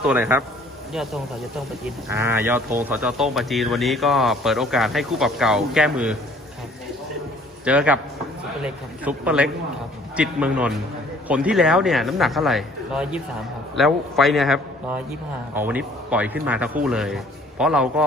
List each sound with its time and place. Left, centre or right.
0.0 s speech: centre
7.6 s speech: centre